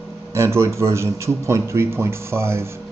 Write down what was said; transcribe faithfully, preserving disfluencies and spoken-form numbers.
Android version two point three point five.